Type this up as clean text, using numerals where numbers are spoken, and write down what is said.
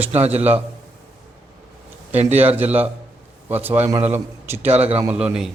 కృష్ణా జిల్లా ఎన్టీఆర్ జిల్లా వత్సవాయి మండలం చిట్యాల గ్రామంలోని.